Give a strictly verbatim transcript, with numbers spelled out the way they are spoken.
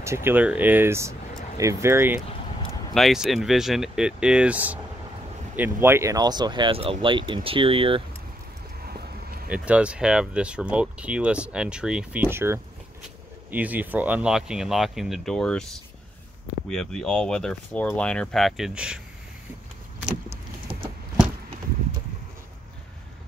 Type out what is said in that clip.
Particular is a very nice Envision. It is in white and also has a light interior. It does have this remote keyless entry feature, easy for unlocking and locking the doors. We have the all-weather floor liner package.